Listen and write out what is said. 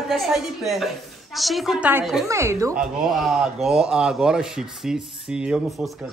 Até sair de pé. Chico tá aí com medo. Agora, Chico, se eu não fosse